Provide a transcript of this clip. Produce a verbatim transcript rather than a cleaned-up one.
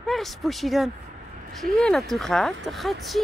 Waar is Poesie dan? Als je hier naartoe gaat, dan ga je het zien.